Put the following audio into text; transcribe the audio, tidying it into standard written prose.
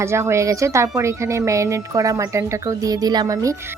ভাজা হয়ে গেছে। তারপর এখানে ম্যারিনেট করা মাটনটাকেও দিয়ে দিলাম আমি।